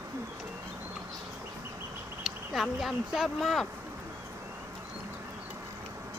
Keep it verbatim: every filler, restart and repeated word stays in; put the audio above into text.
ยำยำแซ่บมาก